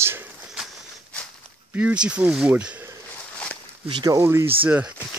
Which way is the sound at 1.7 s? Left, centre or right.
Centre.